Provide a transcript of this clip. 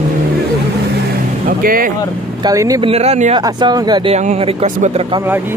Oke, kali ini beneran ya, asal nggak ada yang request buat rekam lagi.